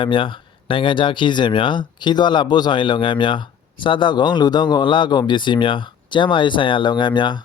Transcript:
များနိုင်ငံခြားခရီးစဉ်များခရီးသွားလာပို့ဆောင်ရေးလုပ်ငန်းများစားသောက်ကုန်လူသုံးကုန်အလှကုန်ပစ္စည်းများကျန်းမာရေးဆိုင်ရာလုပ်ငန်းများ။